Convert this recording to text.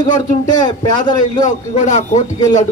కడుతుంటే పేదల ఇల్లు కూడా కోర్టుకు వెళ్ళి.